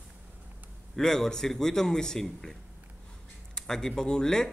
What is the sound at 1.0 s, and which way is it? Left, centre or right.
A man's voice, centre.